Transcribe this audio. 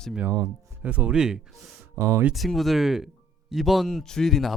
보시면. 그래서 우리 이 친구들 이번 주일이나.